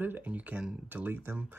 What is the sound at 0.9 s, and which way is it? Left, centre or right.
Speech, right.